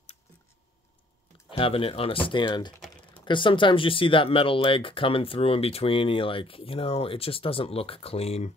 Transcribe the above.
Having it on a stand. Because sometimes you see that metal leg coming through in between and you're like, you know, it just doesn't look clean.